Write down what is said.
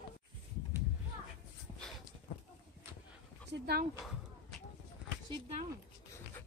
Sit down. Sit down.